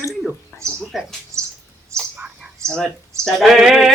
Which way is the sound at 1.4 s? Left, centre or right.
Right.